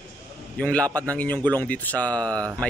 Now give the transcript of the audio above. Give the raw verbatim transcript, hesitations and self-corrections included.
Yung lapad ng inyong gulong dito sa may